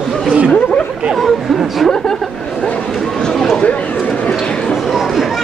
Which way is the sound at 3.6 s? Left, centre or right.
Left.